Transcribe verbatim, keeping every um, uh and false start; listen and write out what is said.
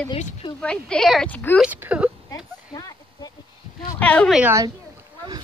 There's poop right there. It's goose poop. That's not. That, no. Oh my god.